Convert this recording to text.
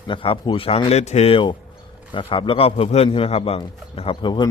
นะครับหูช้าง red tail นะครับแล้วก็ purple ใช่ไหมครับบังนะครับ purple.